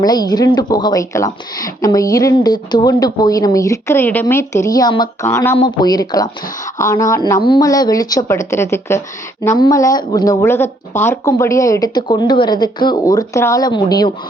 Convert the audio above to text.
நம்மளை இருண்டு போக வைக்கலாம். நம்ம இருண்டு துவண்டு போய் நம்ம இருக்கிற இடமே தெரியாமல் காணாமல் போயிருக்கலாம். ஆனால் நம்மளை வெளிச்சப்படுத்துறதுக்கு, நம்மளை இந்த உலக பார்க்கும்படியாக எடுத்து கொண்டு வர்றதுக்கு ஒருத்தரால் முடியும்.